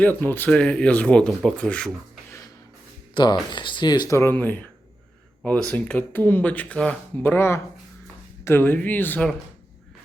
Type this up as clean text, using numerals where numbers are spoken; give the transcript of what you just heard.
Ну, це я згодом покажу. Так, з цієї сторони малесенька тумбочка, бра, телевізор.